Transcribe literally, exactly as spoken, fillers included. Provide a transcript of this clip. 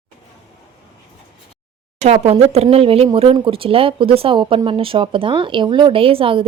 Shop வந்து திருநெல்வேலி முருகன்குறிச்சியில் புதுசாக open பண்ண ஷாப்பு தான். எவ்வளோ டேஸ் ஆகுது.